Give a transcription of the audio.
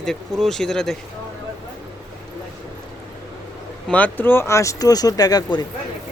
দেখ পুরো সিতারা দেখ, মাত্র 800 টাকা করে।